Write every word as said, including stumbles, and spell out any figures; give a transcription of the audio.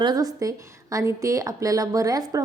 असते आणि ते आपल्याला बऱ्याच प्र.